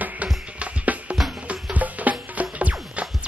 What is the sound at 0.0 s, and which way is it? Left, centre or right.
Music, right.